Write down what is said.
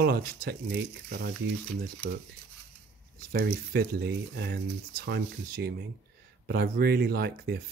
Collage technique that I've used in this book is very fiddly and time consuming, but I really like the